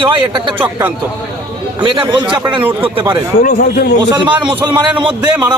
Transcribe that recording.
হয়, এটা একটা চক্রান্ত। আমি এটা বলছি, আপনারা নোট করতে পারেন। মুসলমান মুসলমানের মধ্যে মারা।